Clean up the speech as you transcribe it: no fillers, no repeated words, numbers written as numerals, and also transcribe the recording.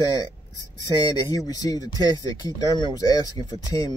Saying that he received a text that Keith Thurman was asking for 10